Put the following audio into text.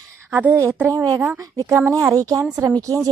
അത് എത്രയും വേഗം വിക്രമനെ അറിയിക്കാൻ ശ്രമിക്കുകയും.